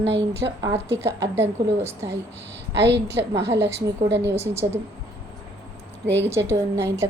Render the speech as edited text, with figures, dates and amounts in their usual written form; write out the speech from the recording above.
ఇంట్లో ఆర్థిక అడ్డంకులు వస్తాయి. ఆ ఇంట్లో మహాలక్ష్మి కూడా నివసించదు. రేగి చెట్టు ఉన్న ఇంట్లో.